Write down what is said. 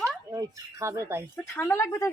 ওই খাবে তাই। তো ঠান্ডা লাগবে।